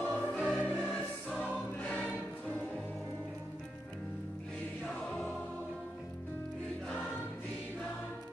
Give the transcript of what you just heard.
Som en tår blir jag utan dina.